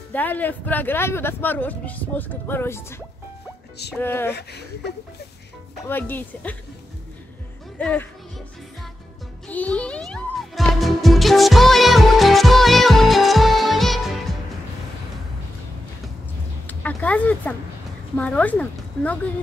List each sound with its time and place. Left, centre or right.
0.1 s speech: centre
4.4 s speech: left
5.9 s speech: centre
7.8 s speech: centre
9.5 s music: centre
16.6 s a sound: centre
18.1 s speech: centre